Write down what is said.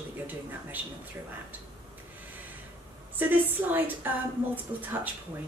That you're doing that measurement throughout. So this slide, multiple touch points.